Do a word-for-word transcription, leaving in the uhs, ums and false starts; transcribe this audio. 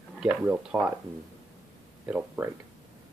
get real taut and it'll break.